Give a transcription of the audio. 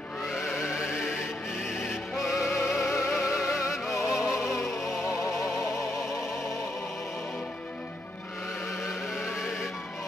Great eternal love, make